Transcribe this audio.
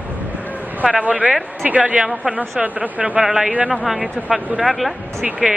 Para volver sí que la llevamos con nosotros, pero para la ida nos han hecho facturarla, así que